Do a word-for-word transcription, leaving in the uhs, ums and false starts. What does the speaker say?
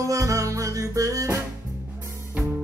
When I'm with you, baby.